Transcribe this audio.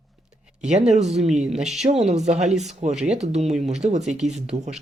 Я не розумію, на що воно взагалі схоже. Я то думаю, можливо, це якісь дошки.